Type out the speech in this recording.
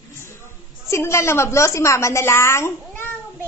Sino na lang mablow? Si mama na lang? No.